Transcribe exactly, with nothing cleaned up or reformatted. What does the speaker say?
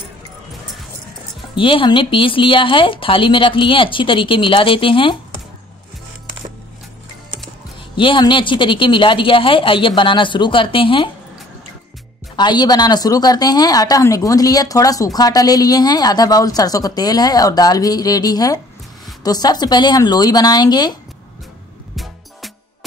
ये हमने पीस लिया है, थाली में रख लिए, अच्छी तरीके मिला देते हैं। ये हमने अच्छी तरीके मिला दिया है। आइए बनाना शुरू करते हैं। आइए बनाना शुरू करते हैं। आटा हमने गूंध लिया, थोड़ा सूखा आटा ले लिए हैं, आधा बाउल सरसों का तेल है और दाल भी रेडी है। तो सबसे पहले हम लोई बनाएंगे।